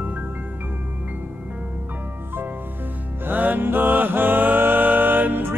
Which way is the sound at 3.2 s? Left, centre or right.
Right.